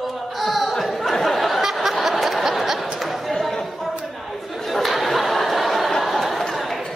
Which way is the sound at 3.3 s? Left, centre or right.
Centre.